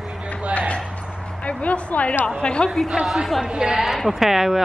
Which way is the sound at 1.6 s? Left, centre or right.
Left.